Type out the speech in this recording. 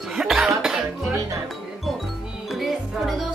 こあったら切れない。これどう。